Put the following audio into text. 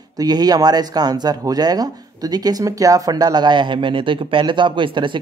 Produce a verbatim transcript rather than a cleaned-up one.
तो यही हमारा इसका आंसर हो जाएगा। तो देखिए इसमें क्या फंडा लगाया है मैंने, तो पहले तो आपको इस तरह से।